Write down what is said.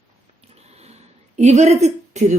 இவரது